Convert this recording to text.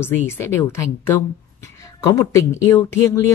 Gì sẽ đều thành công. Có một tình yêu thiêng liêng.